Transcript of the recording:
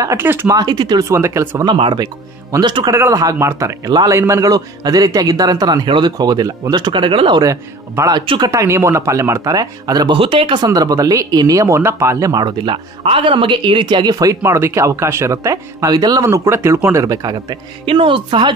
At least ಮಾಹಿತಿ ತಿಳಿಸುವಂಥ ಕೆಲಸವನ್ನು ಮಾಡಬೇಕು. ಒಂದಷ್ಟು ಕಡೆಗಳಲ್ಲಿ ಹಾಗೆ ಮಾಡ್ತಾರೆ. ಎಲ್ಲ ಲೈನ್ಮ್ಯಾನ್ಗಳು ಅದೇ ರೀತಿಯಾಗಿದ್ದಾರೆ ಅಂತ ನಾನು ಹೇಳೋದಕ್ಕೆ ಹೋಗೋದಿಲ್ಲ. ಒಂದಷ್ಟು ಕಡೆಗಳಲ್ಲಿ ಅವರು ಬಹಳ ಅಚ್ಚುಕಟ್ಟಾಗಿ ನಿಯಮವನ್ನು ಪಾಲನೆ ಮಾಡ್ತಾರೆ. ಆದರೆ ಬಹುತೇಕ ಸಂದರ್ಭದಲ್ಲಿ ಈ ನಿಯಮವನ್ನು ಪಾಲನೆ ಮಾಡೋದಿಲ್ಲ. ಆಗ ನಮಗೆ ಈ ರೀತಿಯಾಗಿ ಫೈಟ್ ಮಾಡೋದಕ್ಕೆ ಅವಕಾಶ ಇರುತ್ತೆ. ನಾವು ಇದೆಲ್ಲವನ್ನು ಕೂಡ ತಿಳ್ಕೊಂಡಿರ್ಬೇಕಾಗತ್ತೆ. ಇನ್ನು ಸಹಜ.